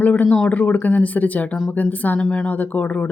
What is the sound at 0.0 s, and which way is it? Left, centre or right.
Speech, left.